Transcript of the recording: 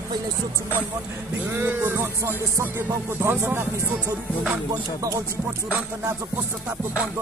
आफैलाई सोध्छु मन मन बिग्रिएको रहनसहनले सके बाउको धन आफ्नै सोचहरूको मन बन म अल्छी पर्छु रहन्छन् आज पश्चातापको बन्धन।